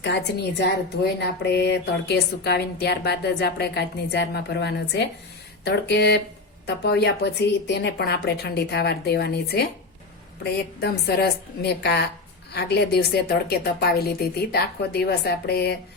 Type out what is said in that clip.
કાચની જાર ધોઈને આપણે તડકે સુકાવીને ત્યારબાદ જ આપણે કાચની જારમાં ભરવાનો છે. તડકે તપાવ્યા પછી તેને પણ આપણે ઠંડી થવા દેવાની છે. આપણે એકદમ સરસ મેં આગલે દિવસે તડકે તપાવી લીધી હતી. તો આખો દિવસ આપણે.